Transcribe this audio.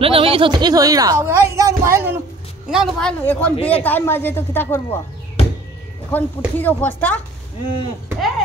ꯂꯣꯏꯅꯃꯛ ꯏꯊꯣꯛꯏꯔꯥ? এই, ইগানো পাইলো, ইগানো পাইলো। এখন বিয়ে টাইম মাঝে তো কিতা করবো? এখন পুঁথির অবস্থা।